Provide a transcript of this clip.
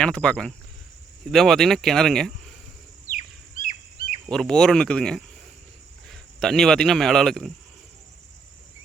கிணத்து பார்க்கலாங்க. இதான் பார்த்தீங்கன்னா கிணறுங்க. ஒரு போர் ஒன்று இருக்குதுங்க. தண்ணி பார்த்தீங்கன்னா மேலே இருக்குதுங்க.